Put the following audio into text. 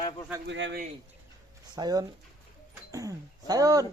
পোশাক বিখাবি। সায়ন, সায়ন।